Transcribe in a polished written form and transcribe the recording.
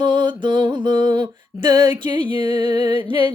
Dolu döküyü.